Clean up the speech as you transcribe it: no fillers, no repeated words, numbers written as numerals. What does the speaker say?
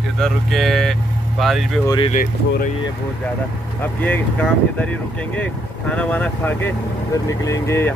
इधर रुके, बारिश भी हो रही है बहुत ज़्यादा। अब ये काम इधर ही रुकेंगे, खाना वाना खा के फिर निकलेंगे।